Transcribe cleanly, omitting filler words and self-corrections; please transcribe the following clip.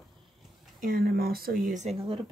And I'm also using a little